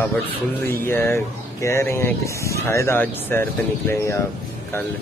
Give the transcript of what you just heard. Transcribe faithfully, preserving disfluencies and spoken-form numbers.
थकावट फुल हुई है। कह रहे हैं कि शायद आज सैर पे निकलें या कल।